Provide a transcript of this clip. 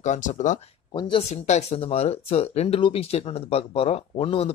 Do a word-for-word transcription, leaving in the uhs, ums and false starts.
Concept தான், கொஞ்சம் syntax வந்து மாறும். ஸோ ரெண்டு லூப்பிங் ஸ்டேட்மெண்ட் வந்து பார்க்க போகிறோம். ஒன்று வந்து.